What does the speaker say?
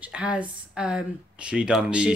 Has She done the